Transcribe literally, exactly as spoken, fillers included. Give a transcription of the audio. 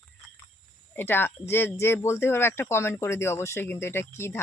এটা যে যে বলতে পারবে একটা কমেন্ট করে দিও অবশ্যই কিন্তু, এটা কি ধান।